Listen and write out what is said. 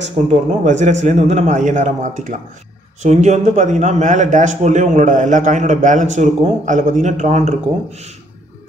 கொண்டு வரணும். வசிரெக்ஸ்லேருந்து வந்து நம்ம ஐஎன்ஆரை மாற்றிக்கலாம். ஸோ இங்கே வந்து பார்த்தீங்கன்னா மேலே டேஷ்போர்ட்லேயே உங்களோட எல்லா காயினோட பேலன்ஸும் இருக்கும். அதில் பார்த்தீங்கன்னா ட்ரான் இருக்கும்.